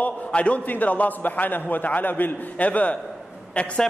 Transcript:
I don't think that Allah subhanahu wa ta'ala will ever accept.